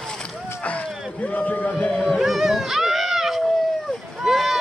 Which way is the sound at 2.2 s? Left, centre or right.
Centre.